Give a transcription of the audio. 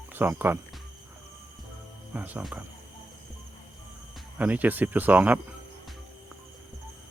ส่องก่อน ส่องก่อน อันนี้ 70.2 ครับ